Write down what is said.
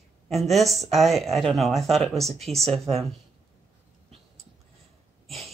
And this, I don't know, I thought it was a piece of